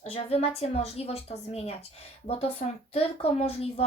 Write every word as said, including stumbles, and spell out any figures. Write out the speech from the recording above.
Że wy macie możliwość to zmieniać, bo to są tylko możliwości.